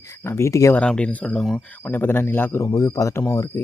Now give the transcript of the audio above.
நான் வீட்டுக்கே வரேன் அப்படின்னு சொல்லவும் உடனே பார்த்தீங்கன்னா நிலாவுக்கு ரொம்பவே பதட்டமாகவும் இருக்குது.